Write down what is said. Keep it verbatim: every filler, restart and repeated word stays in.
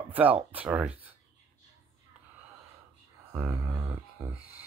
Felt, right. Uh,